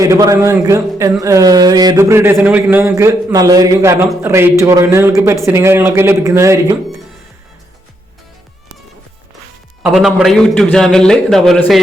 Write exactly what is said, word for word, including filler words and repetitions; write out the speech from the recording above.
പേര് പറയുന്നത് നിങ്ങൾക്ക് ഏത് ബ്രീഡേഴ്സിനെ വിളിക്കുന്നത് നിങ്ങൾക്ക് നല്ലതായിരിക്കും. കാരണം റേറ്റ് കുറവിന് നിങ്ങൾക്ക് പെറ്റ്സിനും കാര്യങ്ങളൊക്കെ ലഭിക്കുന്നതായിരിക്കും. അപ്പോൾ നമ്മുടെ യൂട്യൂബ് ചാനലിൽ ഇതേപോലെ.